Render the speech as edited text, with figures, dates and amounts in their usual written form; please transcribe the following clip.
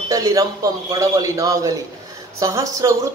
రంపం కొడవలి నాగలి సహస్ర.